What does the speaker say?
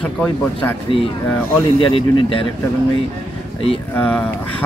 Sarkar bo chakri All India Radio ni director wngwi.